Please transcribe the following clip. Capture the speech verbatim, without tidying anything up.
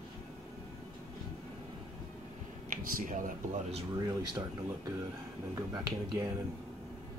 You can see how that blood is really starting to look good. And then go back in again and